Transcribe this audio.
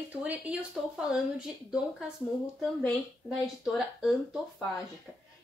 Leitura, e eu estou falando de Dom Casmurro, também da editora Antofágica.